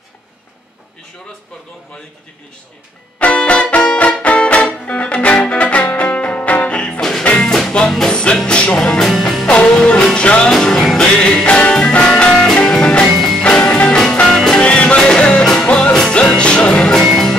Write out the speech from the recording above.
Еще раз, пардон, маленький технический. If I had possession of the judgment day, if I had possession.